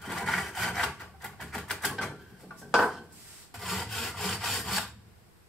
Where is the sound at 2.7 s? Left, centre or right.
Centre.